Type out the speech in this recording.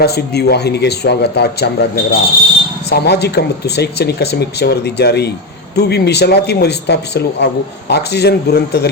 ಸುದ್ದಿ ವಾಹಿನಿಗೆ ಸ್ವಾಗತ. ಚಾಮರಾಜನಗರ. ಸಾಮಾಜಿಕ ಮತ್ತು ಶೈಕ್ಷಣಿಕ ಸಮೀಕ್ಷೆ ವರದಿ ಜಾರಿ, 2B ಮೀಸಲಾತಿ ಮರುಸ್ಥಾಪಿಸಲು ಹಾಗೂ ಆಕ್ಸಿಜನ್ ದುರಂತದಲ್ಲಿ.